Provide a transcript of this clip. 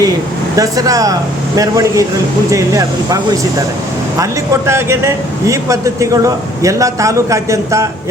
ದಸರಾ ಮೆರವಣಿಗೆ ಇದರಲ್ಲಿ ಪೂಜೆಯಲ್ಲಿ ಅದನ್ನು ಭಾಗವಹಿಸಿದ್ದಾರೆ. ಅಲ್ಲಿ ಕೊಟ್ಟ ಹಾಗೇ ಈ ಪದ್ಧತಿಗಳು ಎಲ್ಲ ತಾಲೂಕಾದ್ಯಂತ.